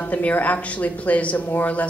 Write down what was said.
The mirror actually plays a more or less